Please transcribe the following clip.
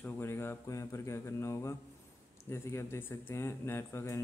Show करेगा। आपको यहाँ पर क्या करना होगा, जैसे कि आप देख सकते हैं नेटवर्क।